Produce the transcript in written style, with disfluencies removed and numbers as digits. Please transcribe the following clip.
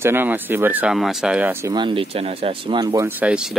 Channel masih bersama saya Asiman di channel saya Asiman Bonsai.